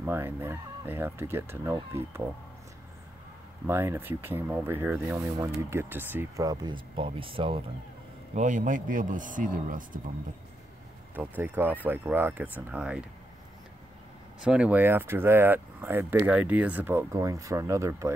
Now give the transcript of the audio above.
Mine, they have to get to know people. Mine, if you came over here, the only one you'd get to see probably is Bobby Sullivan. Well, you might be able to see the rest of them, but they'll take off like rockets and hide. So anyway, after that, I had big ideas about going for another bike.